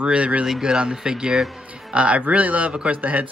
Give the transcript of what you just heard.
Really, really good on the figure. I really love, of course, the head.